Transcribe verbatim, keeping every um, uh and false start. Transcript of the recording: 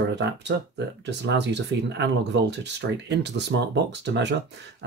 Adapter that just allows you to feed an analog voltage straight into the Smartbox to measure.